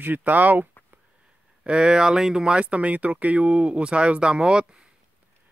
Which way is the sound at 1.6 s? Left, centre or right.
Centre.